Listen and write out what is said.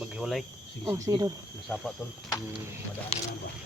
Maghiwalay. Oh, sige dol. Masapa tol. Madaanan na ba?